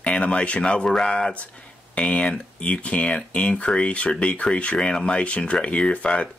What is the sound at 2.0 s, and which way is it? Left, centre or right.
Speech, left.